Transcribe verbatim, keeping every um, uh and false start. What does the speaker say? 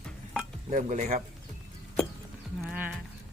เริ่มกันเลยครับ มา